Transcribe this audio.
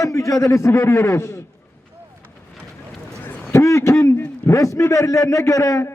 Mücadelesi veriyoruz. TÜİK'in resmi verilerine göre.